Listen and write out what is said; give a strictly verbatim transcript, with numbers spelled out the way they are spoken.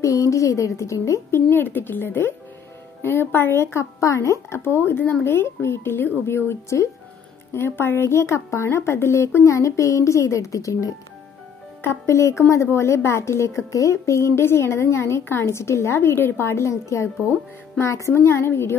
Paint ചെയ്തെടുത്തിട്ടുണ്ട്. പിന്നെ എടുത്തിട്ടുള്ളത് പഴയ കപ്പാണ്. അപ്പോൾ ഇത് നമ്മുടെ വീട്ടിൽ ഉപയോഗിച്ച് പഴകിയ കപ്പാണ്. അപ്പോൾ അതിലേക്കും ഞാൻ പെയിൻറ്റ് ചെയ്തെടുത്തിട്ടുണ്ട്. കപ്പിലേക്കും അതുപോലെ ബാറ്റിലേക്കൊക്കെ പെയിൻറ്റ് ചെയ്യണത് ഞാൻ കാണിച്ചിട്ടില്ല. വീഡിയോ ഒരുപാട് ലെങ്തി ആയി പോവും. മാക്സിമം ഞാൻ വീഡിയോ